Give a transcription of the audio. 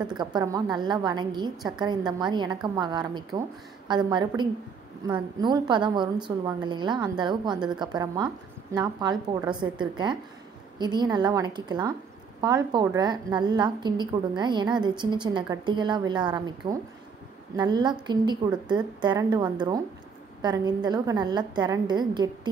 அதுக்கப்புறமா நல்லா வணங்கி சர்க்கரை இந்த மாதிரி இணக்கமாக ஆரம்பிக்கும். அது மறுபடியும் நூல் பதம் வரும்னு சொல்லுவாங்க இல்லைங்களா, அந்த அளவுக்கு வந்ததுக்கப்புறமா நான் பால் பவுடரை சேர்த்துருக்கேன். இதையும் நல்லா வணக்கிக்கலாம். பால் பவுடரை நல்லா கிண்டி கொடுங்க. ஏன்னா அது சின்ன சின்ன கட்டிகளாக விழ ஆரம்பிக்கும். நல்லா கிண்டி கொடுத்து திரண்டு வந்துடும். பாருங்கள், இந்த அளவுக்கு நல்லா திரண்டு கெட்டி.